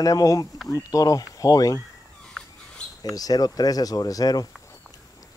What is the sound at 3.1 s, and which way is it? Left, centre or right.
Speech, left.